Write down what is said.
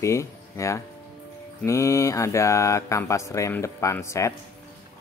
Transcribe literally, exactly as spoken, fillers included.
Ya. Ini ada kampas rem depan set.